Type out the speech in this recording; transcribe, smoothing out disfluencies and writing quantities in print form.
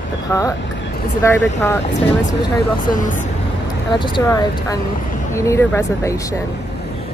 The park. It's a very big park, it's famous for the cherry blossoms, and I've just arrived and you need a reservation.